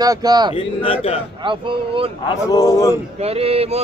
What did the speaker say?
إنك عفو عفو كريم.